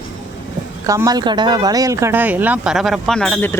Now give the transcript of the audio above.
கம்மல் கடை, வளையல் கடை எல்லாம் பரபரப்பாக நடந்துட்டு.